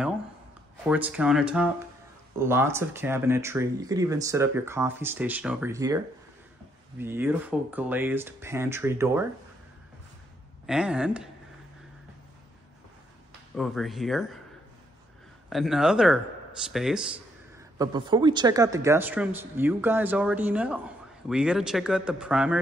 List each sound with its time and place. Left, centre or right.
0.8 s speech: centre
10.7 s speech: centre
13.6 s speech: centre
15.5 s speech: centre